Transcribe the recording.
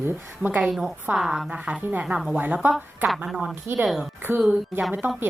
อมังไกโนะฟาร์มนะคะ ที่แนะนำเอาไว้แล้วก็กลับมานอนที่เดิม คือยังไม่ต้องเปลี่ยน